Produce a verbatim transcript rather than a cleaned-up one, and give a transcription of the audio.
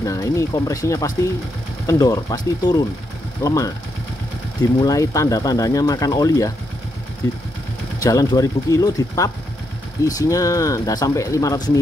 Nah, ini kompresinya pasti kendor, pasti turun, lemah. Dimulai tanda-tandanya makan oli ya. Di jalan dua ribu kilo di tap isinya ndak sampai lima ratus mili.